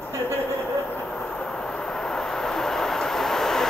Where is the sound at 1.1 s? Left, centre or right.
Centre.